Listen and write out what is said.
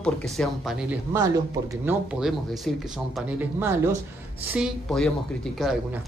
Porque sean paneles malos, porque no podemos decir que son paneles malos, sí podíamos criticar algunas.